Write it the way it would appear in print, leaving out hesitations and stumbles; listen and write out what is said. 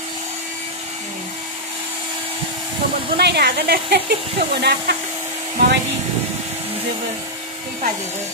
खोमोनखौ नायनो हागोन नै, खोमोना माबायदि नुजोबो, फैफाजोबो।